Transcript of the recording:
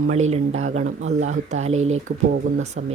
നമ്മളിലുണ്ടാകണം അള്ളാഹു താലയിലേക്ക് പോകുന്ന സമയം.